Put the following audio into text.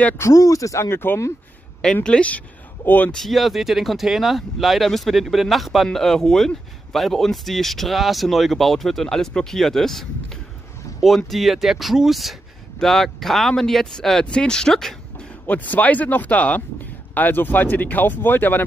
Der Cruze ist angekommen, endlich. Und hier seht ihr den Container. Leider müssen wir den über den Nachbarn holen, weil bei uns die Straße neu gebaut wird und alles blockiert ist. Und der Cruze, da kamen jetzt 10 Stück und 2 sind noch da. Also falls ihr die kaufen wollt, der war